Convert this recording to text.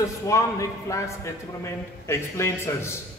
The swan neck flask experiment explains us.